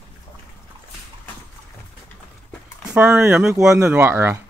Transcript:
风也没关呢，这玩意儿啊。